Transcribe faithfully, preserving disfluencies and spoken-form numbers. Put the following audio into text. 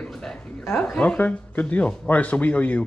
Able to vacuum your floor. Okay. Okay, good deal. All right, so we owe you.